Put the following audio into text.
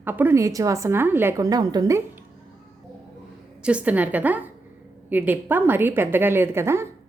అప్పుడు నీచు వాసన లేకుండా ఉంటుంది. చూస్తున్నారు కదా, ఈ డిప్ప మరీ పెద్దగా లేదు కదా.